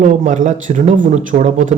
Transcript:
మరలా చిరునవ్వును చూడబోతున్నారు.